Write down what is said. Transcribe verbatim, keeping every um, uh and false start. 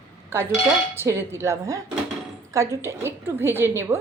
কাজুটা ছেড়ে দিলাম। হ্যাঁ, কাজুটা একটু ভেজে নেব।